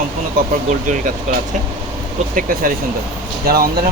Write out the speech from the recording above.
সম্পূর্ণ copper gold জরির কাজ করা আছে। প্রত্যেকটা শাড়ি সুন্দর। যারা অনলাইনের